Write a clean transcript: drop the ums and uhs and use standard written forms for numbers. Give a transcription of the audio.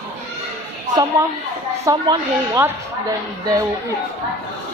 Someone who watch, then they will eat.